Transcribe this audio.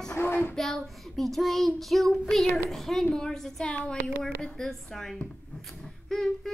Asteroid belt between Jupiter and Mars. That's how I orbit the sun.